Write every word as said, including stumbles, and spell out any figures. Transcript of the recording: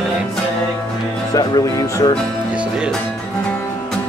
Is that really you, sir? Yes, it is.